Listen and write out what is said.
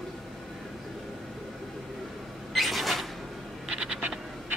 (no speech)